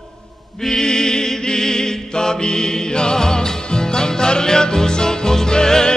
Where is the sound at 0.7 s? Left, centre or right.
Left.